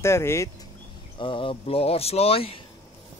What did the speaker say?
Het blaarslaai.